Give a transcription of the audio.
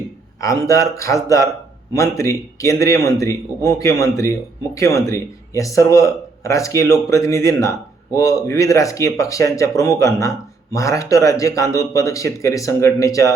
आमदार, खासदार, मंत्री, केंद्रीय मंत्री, उपमुख्यमंत्री, मुख्यमंत्री या सर्व राजकीय लोकप्रतिनिधींना व विविध राजकीय पक्षांच्या प्रमुखांना महाराष्ट्र राज्य कांदा उत्पादक शेतकरी संघटनेच्या.